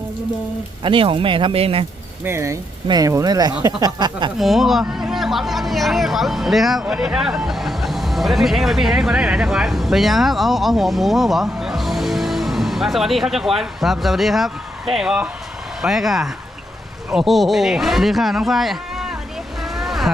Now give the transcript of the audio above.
อันนี้ของแม่ทำเองนะ แม่ไหน แม่ผมนี่แหละ หมูก็ แม่ขวัญ อันนี้ไงแม่ขวัญ สวัสดีครับ สวัสดีครับ ผมได้พี่เฮงไปพี่เฮงมาได้ไหนจังหวัด เป็นยังครับ เอาหัวหมูเขาบอก มาสวัสดีครับจังหวัด ครับ สวัสดีครับ แม่ก็ ไปก่ะ โอ้โห ดีค่ะน้องฝ้าย สวัสดีค่ะ คร